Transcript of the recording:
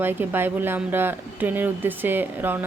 সবাইকে বাই বলে আমরা ট্রেনের উদ্দেশ্যে রওনা।